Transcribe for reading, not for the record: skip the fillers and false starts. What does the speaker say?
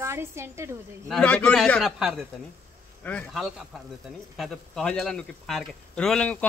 गाड़ी सेंटेड हो जाई। पूरा ना देखी ना, गड़िया। इतना फाड़ देतनी, हल्का फाड़ देतनी का तो कहल जाला नु कि फाड़ के रोल।